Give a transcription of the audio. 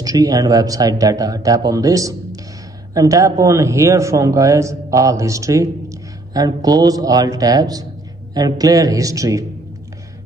History and website data. Tap on this and tap on here from guys all history and close all tabs and clear history.